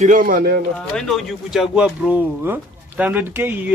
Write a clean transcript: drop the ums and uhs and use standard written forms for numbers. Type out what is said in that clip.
Fikiria maneno. Wewe ndio hujui kuchagua bro. Eh? 100K.